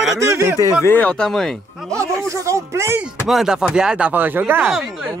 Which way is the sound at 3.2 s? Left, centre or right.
Centre.